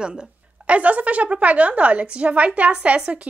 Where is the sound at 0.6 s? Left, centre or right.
Right.